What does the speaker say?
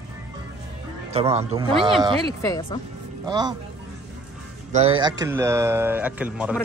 طبعا عندهم 8 متهيألي كفاية صح؟ ده ياكل مرتين.